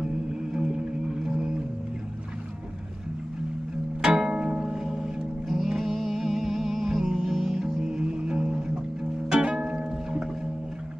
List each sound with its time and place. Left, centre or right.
0.0 s music: centre
4.0 s music: centre